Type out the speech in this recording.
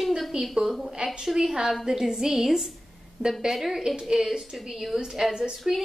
The people who actually have the disease, the better it is to be used as a screening.